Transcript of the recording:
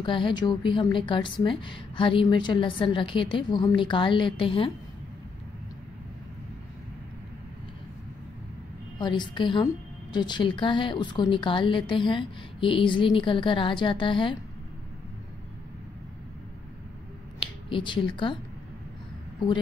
है। जो भी हमने कट्स में हरी मिर्च और लहसुन रखे थे वो हम निकाल लेते हैं और इसके हम जो छिलका है उसको निकाल लेते हैं। ये इजीली निकल कर आ जाता है। ये छिलका पूरे।